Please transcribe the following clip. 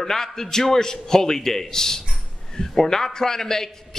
Not the Jewish holy days. We're not trying to make